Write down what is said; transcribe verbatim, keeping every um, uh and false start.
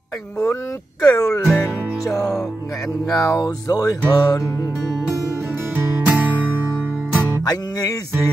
Anh muốn kêu lên cho nghẹn ngào dối hờn. Anh nghĩ gì?